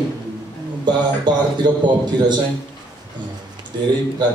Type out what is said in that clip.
बारतिर पबतिर चाहिँ धेरै।